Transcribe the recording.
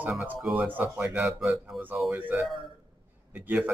some at school and stuff like that, but it was always a gift.